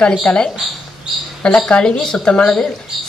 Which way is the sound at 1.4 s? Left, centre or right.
Left.